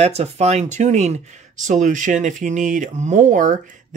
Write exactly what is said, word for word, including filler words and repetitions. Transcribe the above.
That's a fine-tuning solution if you need more.